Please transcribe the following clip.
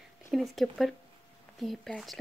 लेकिन इसके ऊपर ये पैच।